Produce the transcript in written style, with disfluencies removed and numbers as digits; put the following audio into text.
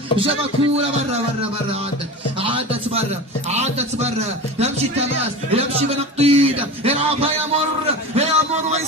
جاب كورة برا برا برا، عدت عدت برا عدت برا، يمشي التماس، يمشي بنقيده، يلعبها، يمر يمر.